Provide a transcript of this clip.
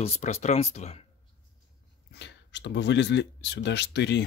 Пространство, чтобы вылезли сюда штыри.